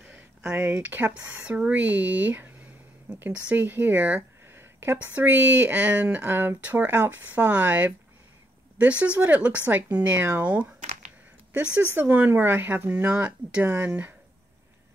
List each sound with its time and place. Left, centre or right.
0.5 s speech: centre
4.5 s a sound: right
4.9 s speech: right